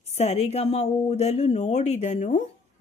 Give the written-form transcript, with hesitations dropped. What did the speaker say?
ಸರಿಗಮ ಊದಲು ನೋಡಿದನು.